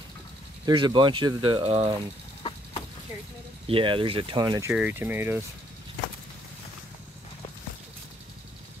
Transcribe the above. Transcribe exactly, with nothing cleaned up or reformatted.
There's a bunch of the, um, Cherry tomatoes? Yeah, there's a ton of cherry tomatoes.